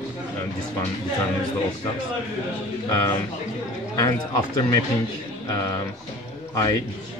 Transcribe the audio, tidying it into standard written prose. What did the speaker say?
This one determines the octaves. And after mapping, I